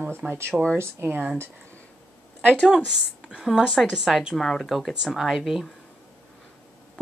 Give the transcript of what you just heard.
With my chores, and I don't, unless I decide tomorrow to go get some ivy.